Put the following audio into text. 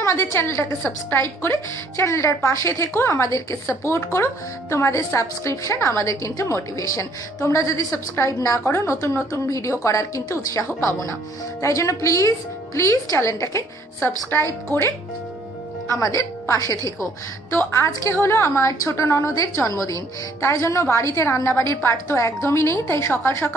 আমাদের চ্যানেলটাকে সাবস্ক্রাইব করে চ্যানেলটার পাশে থেকো, আমাদেরকে সাপোর্ট করো। তোমাদের সাবস্ক্রিপশন আমাদের কিন্তু মোটিভেশন। তোমরা যদি সাবস্ক্রাইব না করো, নতুন নতুন ভিডিও করার কিন্তু উৎসাহ পাবো না। তাই জন্য প্লিজ প্লিজ চ্যানেলটাকে সাবস্ক্রাইব করে আমাদের পাশে থেকো। তো আজকে হলো আমার ছোট ননদের জন্মদিন, তাই জন্য বাড়িতে রান্নাবাড়ির পাট তো একদমই নেই। তাই সকাল সকাল।